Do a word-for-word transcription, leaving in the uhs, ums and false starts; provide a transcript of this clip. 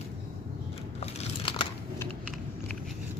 (no speech)